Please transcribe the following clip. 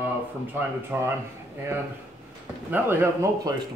from time to time, and now they have no place to